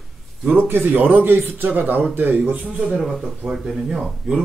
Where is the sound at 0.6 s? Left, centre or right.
Right.